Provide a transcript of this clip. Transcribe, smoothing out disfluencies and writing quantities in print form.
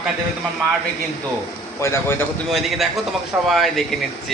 দেবে, তোমার মারবে কিন্তু। ওই দেখো, ওই দেখো, তুমি ওইদিকে দেখো, তোমাকে সবাই দেখে নিচ্ছে।